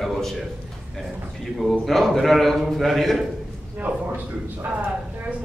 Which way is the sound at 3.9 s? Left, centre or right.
Right.